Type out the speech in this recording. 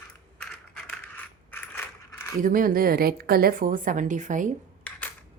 இதுவுமே வந்து red colour, 475.